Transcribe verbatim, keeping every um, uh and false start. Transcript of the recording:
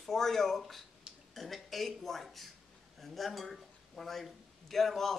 Four yolks and eight whites. And then we're, when I get them all